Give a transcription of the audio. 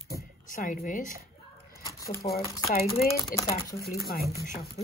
Sideways. So for sideways, it's absolutely fine to shuffle.